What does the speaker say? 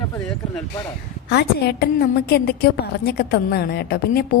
ആ ചേട്ടൻ നമുക്ക് എന്തൊക്കെയോ പറഞ്ഞൊക്കെ തന്നാണ് കേട്ടോ. പിന്നെ.